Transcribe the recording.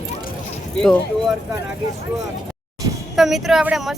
તો મિત્રો, આપણે મસ્ત.